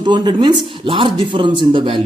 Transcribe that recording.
200 means large difference in the value.